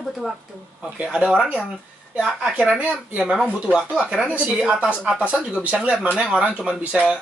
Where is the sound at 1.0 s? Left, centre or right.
Centre.